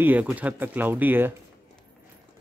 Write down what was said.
है, कुछ हद तक क्लाउडी है।